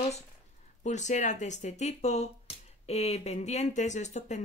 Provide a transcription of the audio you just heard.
Pulseras de este tipo, pendientes, estos pendientes.